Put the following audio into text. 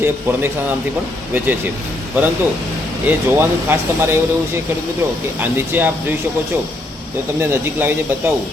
ફોર્નેક્સના નામથી પણ વેચે છે. પરંતુ એ જોવાનું ખાસ તમારે એવું રહેવું છે ખેડૂત મિત્રો કે આ નીચે આપ જોઈ શકો છો, તો તમને નજીક લાવીને બતાવું.